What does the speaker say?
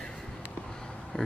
There